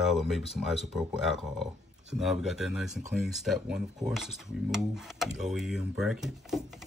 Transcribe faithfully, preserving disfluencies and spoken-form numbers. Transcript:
Or maybe some isopropyl alcohol. So now we got that nice and clean. Step one, of course, is to remove the O E M bracket.